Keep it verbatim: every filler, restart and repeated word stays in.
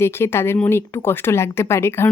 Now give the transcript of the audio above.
দেখে তাদের মনে একটু কষ্ট লাগতে পারে, কারণ।